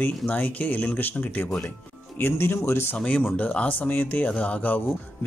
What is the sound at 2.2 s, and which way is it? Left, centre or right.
Speech, left.